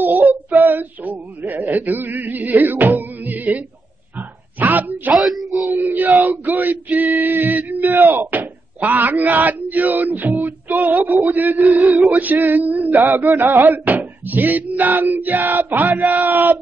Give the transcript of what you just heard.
오빠 소리 들리오니 삼천궁녀 그 빌며 광안전 후또 보지오신다 그날 신낭자 바라.